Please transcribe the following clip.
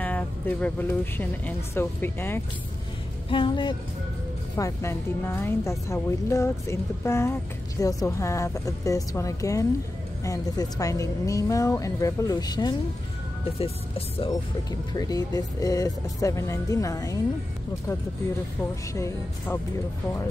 Have the Revolution and Sophy X palette, $5.99. That's how it looks in the back. They also have this one again, and this is Finding Nemo and Revolution. This is so freaking pretty. This is a $7.99. Look at the beautiful shades. How beautiful are